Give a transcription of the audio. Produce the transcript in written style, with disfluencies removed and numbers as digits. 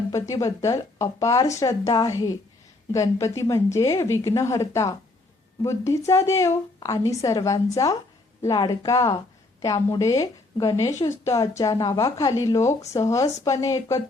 गणपतीबद्दल अपार श्रद्धा आहे. गणपती म्हणजे विघ्नहर्ता, बुद्धीचा देव आणि सर्वांचा लाडका. त्यामुळे गणेशोत्सवाच्या नावाखाली लोक सहजपणे एकत्र.